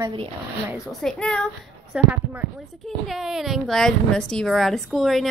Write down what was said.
My video, I might as well say it now. So happy Martin Luther King Day, and I'm glad most of you are out of school right now.